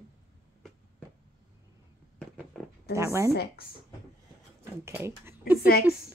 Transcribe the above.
That one? 6. Okay. 6.